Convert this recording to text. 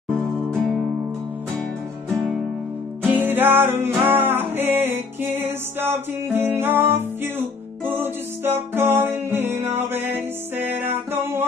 Get out of my head, can't stop thinking of you. Would you stop calling me? Already said I don't want.